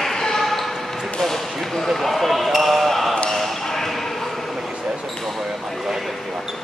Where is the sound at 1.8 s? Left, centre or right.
Centre.